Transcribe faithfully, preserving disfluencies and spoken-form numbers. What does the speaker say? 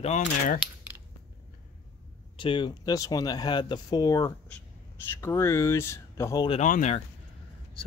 On there to this one that had the four screws to hold it on there.